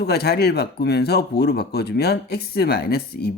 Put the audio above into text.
가 자리를 바꾸면서 부호를 바꿔주면 x-2.